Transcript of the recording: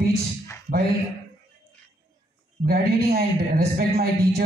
Speech by graduating and respect my teacher.